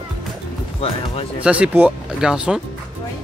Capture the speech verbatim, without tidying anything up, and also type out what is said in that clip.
Ça, c'est pour garçon.